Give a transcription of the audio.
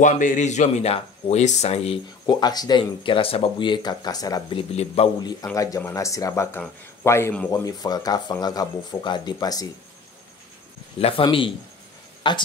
Ko an bɛ région min na, o ye San ye. Ko accident in kɛra sababu ye ka kasara belebeleba wuli an ka jamana siraba kan, k'a ye mɔgɔ min faga, k'a Fanga ka bon fo k'a dépasser. La famille.